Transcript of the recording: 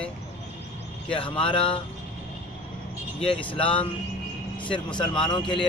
कि हमारा ये इस्लाम सिर्फ मुसलमानों के लिए।